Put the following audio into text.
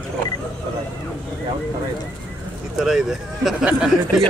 ಈ ಥರ ಇದೆ.